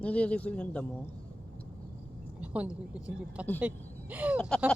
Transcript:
Nire-refill yung damo? Ako, nililipil yung patay.